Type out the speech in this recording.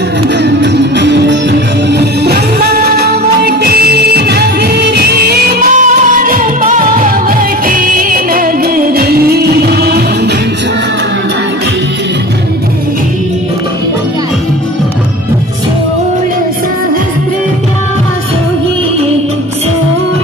16 सहस्त्र.